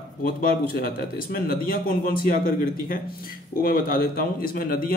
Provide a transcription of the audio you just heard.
बहुत बार पूछा जाता है। तो इसमें नदियां कौन कौन सी आकर गिरती हैं वो मैं बता देता हूं। इसमें नदियां